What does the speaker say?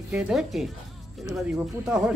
Que de qué. Le digo, puta.